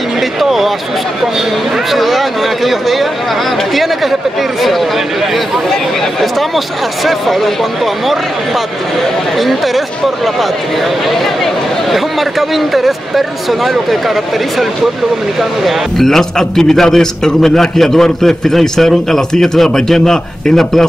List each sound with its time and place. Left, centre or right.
0.2 s a sound: centre
1.9 s speech: centre
16.0 s a man's voice: centre